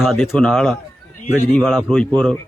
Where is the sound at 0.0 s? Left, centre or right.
Centre.